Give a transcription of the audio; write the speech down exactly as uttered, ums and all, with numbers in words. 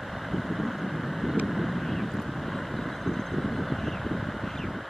(no speech)